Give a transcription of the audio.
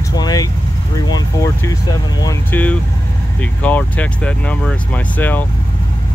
618-314-2712. You can call or text that number. It's my cell.